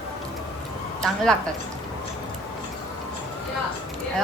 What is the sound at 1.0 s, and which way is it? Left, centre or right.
Speech, centre.